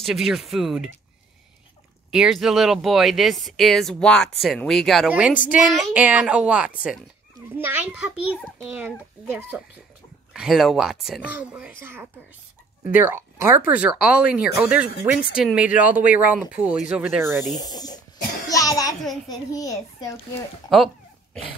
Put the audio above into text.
Of your food. Here's the little boy. This is Watson. We got a Winston and a Watson. 9 puppies, and they're so cute. Hello, Watson. Oh, where's Harper's? Their Harpers are all in here. Oh, there's Winston made it all the way around the pool. He's over there already. Yeah, that's Winston. He is so cute. Oh.